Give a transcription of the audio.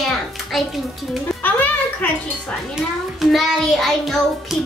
Yeah, I think you. I want a crunchy slime, you know? Maddie, I know people.